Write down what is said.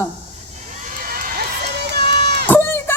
코웨이가.